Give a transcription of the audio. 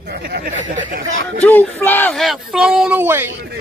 Two fly have flown away.